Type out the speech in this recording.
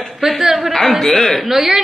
Put I'm good. No, you're